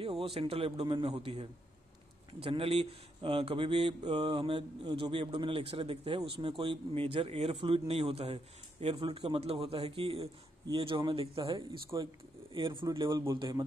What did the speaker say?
वो central abdomen में होती है। जनरली कभी भी हमें जो भी abdominal x ray देखते हैं उसमें कोई major air fluid नहीं होता है। एयर फ्लूइड का मतलब होता है कि ये जो हमें दिखता है इसको एक air fluid level बोलते हैं।